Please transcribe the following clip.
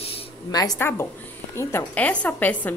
Mas tá bom. Então, essa peça